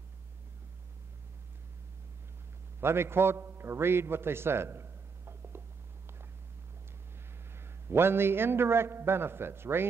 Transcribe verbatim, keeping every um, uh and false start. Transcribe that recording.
Let me quote or read what they said. When the indirect benefits range